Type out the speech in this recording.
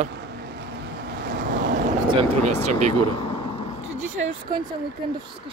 W centrum Jastrzębiej Góry. Czy dzisiaj już z końcem weekendu wszystko